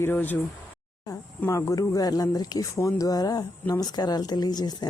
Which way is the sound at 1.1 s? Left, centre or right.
Left.